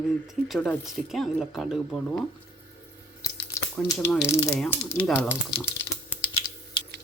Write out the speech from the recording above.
ஊற்றி சுட வச்சுருக்கேன். அதில் கடுகு போடுவோம். கொஞ்சமாக வெந்தயம், இந்த அளவுக்கு தான்.